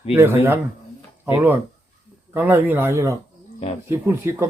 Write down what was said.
วิ่ง เลขขยัน เอาโลดกำไรมีหลายอยู่ดอก ครับ 10 คูณ 10 กับ